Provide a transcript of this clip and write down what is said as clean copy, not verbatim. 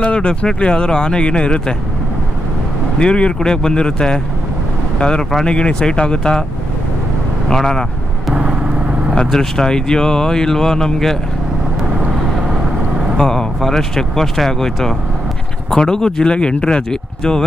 ಅದು ಡೆಫಿನೆಟ್ಲಿ ಯಾವ್ದಾದ್ರು ಆನೆ ಗೀನೆ ಇರುತ್ತೆ, ನೀರು ಗೀರು ಕುಡಿಯೋಕೆ ಬಂದಿರುತ್ತೆ, ಯಾವ್ದಾದ್ರು ಪ್ರಾಣಿ ಗಿಣಿ ಸೈಟ್ ಆಗುತ್ತಾ ನೋಡೋಣ. ಅದೃಷ್ಟ ಇದೆಯೋ ಇಲ್ವೋ ನಮಗೆ. ಫಾರೆಸ್ಟ್ ಚೆಕ್ ಪೋಸ್ಟೇ ಆಗೋಯ್ತು. ಕೊಡಗು ಜಿಲ್ಲೆಗೆ ಎಂಟ್ರಿ ಆದ್ವಿ. ಇದು.